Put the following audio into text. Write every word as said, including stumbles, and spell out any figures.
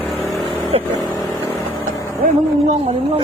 เฮ้ยมึงง่วงมึงง่วง.